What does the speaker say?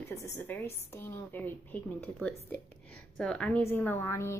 Because this is a very staining, very pigmented lipstick. So I'm using Milani.